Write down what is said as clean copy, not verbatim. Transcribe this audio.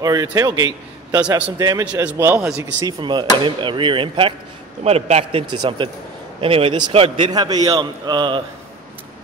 Or your tailgate does have some damage as well, as you can see from a rear impact. They might have backed into something. Anyway, this car did have a